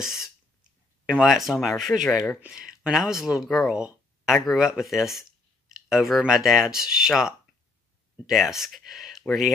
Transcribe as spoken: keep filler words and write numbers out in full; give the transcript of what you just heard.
And why it's on my refrigerator, when I was a little girl, I grew up with this over my dad's shop desk where he